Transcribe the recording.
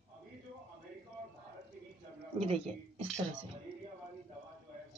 ये देखिए इस तरह से।